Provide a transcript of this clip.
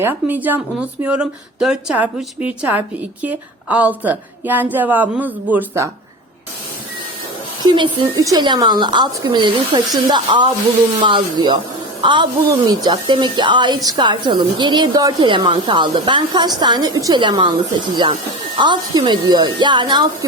Yapmayacağım, unutmuyorum. 4 çarpı 3, 1 çarpı 2, 6. Yani cevabımız Bursa. Kümesin 3 elemanlı alt kümelerin kaçında A bulunmaz diyor. A bulunmayacak. Demek ki A'yı çıkartalım. Geriye 4 eleman kaldı. Ben kaç tane 3 elemanlı seçeceğim? Alt küme diyor. Yani alt küme.